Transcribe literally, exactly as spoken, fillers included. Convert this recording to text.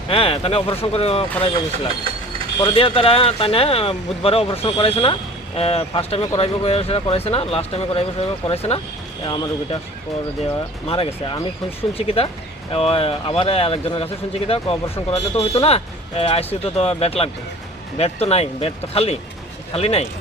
হ্যাঁ, তাহলে অপারেশন করে করাইব গেছিলাম। পরে দিয়ে তারা তানে বুধবারে অপারেশন করাইছে না, ফার্স্ট টাইমে করাইব সেটা করাইছে না, লাস্ট টাইমে করাইব সেটা করাইছে না। আমার রুগীটা পরে দেওয়া মারা গেছে। আমি শুন- শুনছি কিতা, আবার আরেকজনের কাছে শুনছি কিতা, অপারেশন করাইলে তো হইতো না, আইসিইউতে তো বেড লাগবে, বেড তো নাই, বেড তো খালি খালি নাই।